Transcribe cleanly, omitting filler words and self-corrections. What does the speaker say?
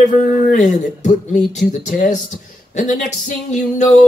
River, and it put me to the test. And the next thing you know,